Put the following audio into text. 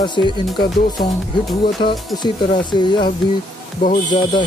से इनका दो सॉन्ग हिट हुआ था, उसी तरह से यह भी बहुत ज़्यादा।